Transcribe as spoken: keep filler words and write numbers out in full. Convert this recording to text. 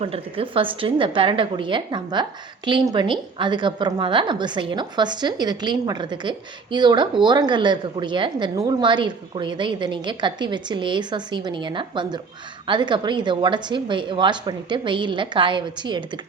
பண்ணுறதுக்கு ஃபஸ்ட்டு இந்த பிரண்டை கொடியை நம்ம க்ளீன் பண்ணி அதுக்கப்புறமா தான் நம்ம செய்யணும். ஃபஸ்ட்டு இதை க்ளீன் பண்ணுறதுக்கு இதோட ஓரங்களில் இருக்கக்கூடிய இந்த நூல் மாதிரி இருக்கக்கூடியதை இதை நீங்கள் கத்தி வச்சு லேசாக சீவுனீங்கன்னா வந்துடும். அதுக்கப்புறம் இதை உடச்சி வெ வாஷ் பண்ணிவிட்டு வெயிலில் காய வச்சு எடுத்துக்கிட்டு.